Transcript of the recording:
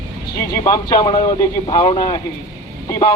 जी जी आमच्या मनामध्ये जी भावना आहे ती भावना.